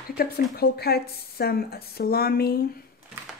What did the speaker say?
Picked up some cold cuts, some salami.